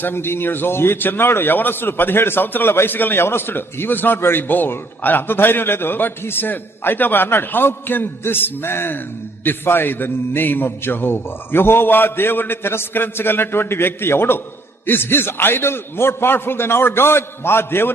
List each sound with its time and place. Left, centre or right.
0.0 s a man's voice: left